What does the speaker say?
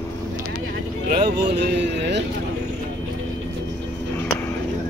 برافو.